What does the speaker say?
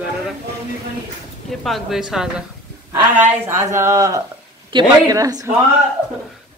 गरेर के पाक्दैछ आज? Hi guys, आज के पाकेर छ?